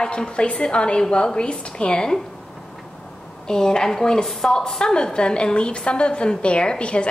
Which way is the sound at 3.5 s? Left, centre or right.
Centre.